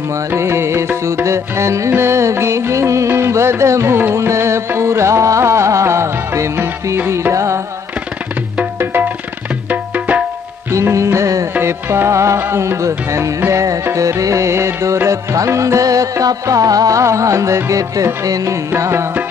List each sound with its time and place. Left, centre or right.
0.4 s music: right
9.7 s tabla: right
10.7 s music: right
18.8 s music: right